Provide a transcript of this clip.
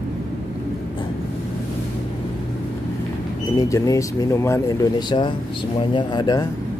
Ini jenis minuman Indonesia semuanya ada.